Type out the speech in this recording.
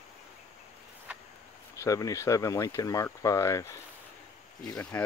77 Lincoln Mark V. Even has